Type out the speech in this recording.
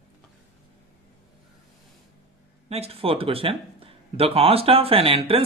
Next fourth question, the cost of an entrance